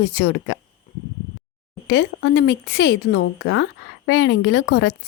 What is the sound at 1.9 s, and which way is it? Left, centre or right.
A woman's voice, left.